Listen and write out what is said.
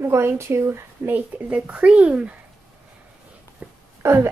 I'm going to make the cream of